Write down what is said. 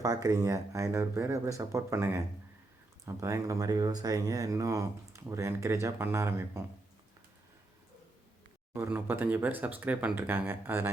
பார்க்குறீங்க. 500 பேர் அப்படியே சப்போர்ட் பண்ணுங்கள். அப்போ தான் எங்களை மாதிரி விவசாயிங்க இன்னும் ஒரு என்கரேஜாக பண்ண ஆரம்பிப்போம். ஒரு 35 பேர் சப்ஸ்கிரைப் பண்ணிருக்காங்க. அதில்.